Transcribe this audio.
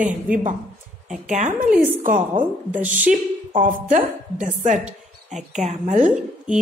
Vibha. A camel is called the ship of the desert. A camel